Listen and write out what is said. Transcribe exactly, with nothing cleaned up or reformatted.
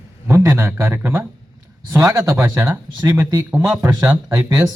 ಮುಂದಿನ ಕಾರ್ಯಕ್ರಮ ಸ್ವಾಗತ ಭಾಷಣ, ಶ್ರೀಮತಿ ಉಮಾ ಪ್ರಶಾಂತ್, ಐಪಿಎಸ್.